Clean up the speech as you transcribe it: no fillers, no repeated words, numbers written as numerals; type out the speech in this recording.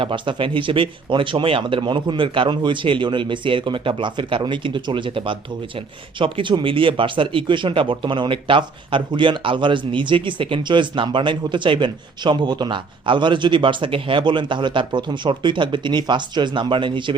Barca fan হিসেবে অনেক সময় আমাদের মনক্ষুণ্ণের কারণ হয়েছে লিওনেল মেসি এরকম একটা ব্লাফের কারণেই কিন্তু চলে যেতে বাধ্য হয়েছেন। সবকিছু মিলিয়ে বার্সার ইকুয়েশনটা বর্তমানে অনেক টাফ। আর হুলিয়ান আলভারেজ নিজে কি second choice number 9 হতে চাইবেন? সম্ভবত না। আলভারেজ যদি বার্সাকে হ্যাঁ বলেন তাহলে তার প্রথম শর্তই থাকবে তিনি first choice number 9 হিসেবে।